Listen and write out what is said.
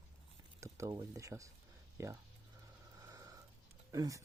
Тобто ось де зараз я.